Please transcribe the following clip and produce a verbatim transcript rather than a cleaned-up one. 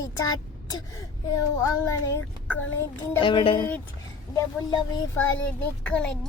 ചച്ച് അങ്ങനെ നിക്കണ ഇതിന്റെ. എവിടെ? വീട്ടിന്റെ പുല്ല വീഫാല് നിക്കണ.